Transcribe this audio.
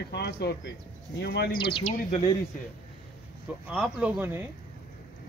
ख़ास तौर पे मियांवाली मशहूर ही दलेरी से है, तो आप लोगों ने।